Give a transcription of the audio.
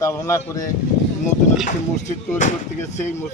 ভাবনা করে নতুন একটি মসজিদ তৈরি করতে গেছে। এই।